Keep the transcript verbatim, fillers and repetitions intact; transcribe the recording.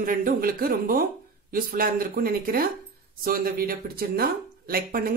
ரெண்டும் உங்களுக்கு ரொம்ப யூஸ்ஃபுல்லா இருந்திருக்கும்னு நினைக்கிறேன். ஸோ இந்த வீடியோ பிடிச்சிருந்தா லைக் பண்ணுங்க.